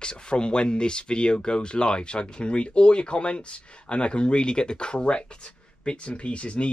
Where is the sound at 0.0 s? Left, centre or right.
Left.